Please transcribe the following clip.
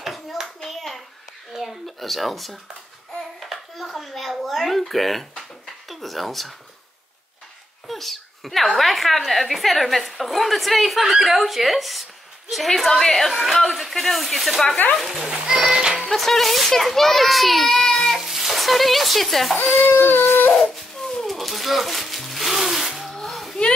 Er is nog meer. Ja. Dat is Elsa. Je mag hem wel hoor. Leuk hè? Dat is Elsa. Yes. Nou, wij gaan weer verder met ronde 2 van de cadeautjes. Ze heeft alweer een grote cadeautje te pakken. Wat zou erin zitten? Ja, Luxie. Wat zou erin zitten? Wat is dat?